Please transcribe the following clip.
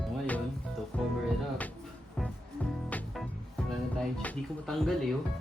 Ngayon, to cover it up. Wala na tayong, hindi ko matanggal eh, oh.